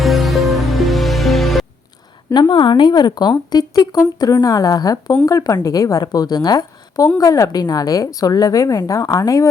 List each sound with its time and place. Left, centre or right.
0.0 s music: centre
2.3 s a woman's voice: left